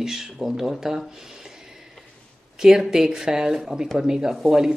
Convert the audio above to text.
Is gondolta. Kérték fel, amikor még a koalíció